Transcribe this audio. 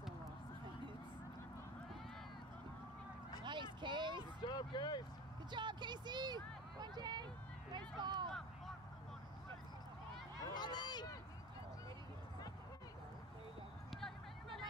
So offsides. Nice, Case. Good job, Case. Good job, Casey. Come on, Jay. Nice ball. Come on, Lee. There you go.